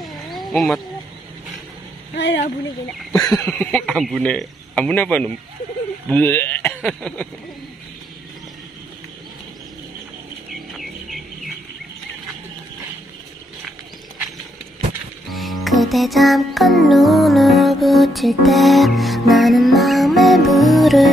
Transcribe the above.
Mumet. Ayo ambune kene. Ambune apa, Num? 그대 잠깐 눈을 붙일 때 나는 마음에 불을.